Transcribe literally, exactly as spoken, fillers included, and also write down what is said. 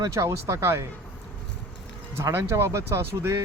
अवस्था काय आहे, झाडांच्या बाबतचा असू दे.